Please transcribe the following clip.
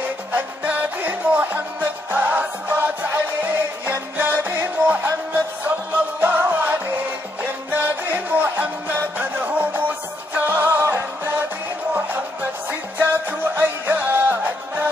النبي محمد أصلت عليه، يا النبي محمد صلى الله عليه، يا النبي محمد من هم ستة، النبي محمد 6 أيام.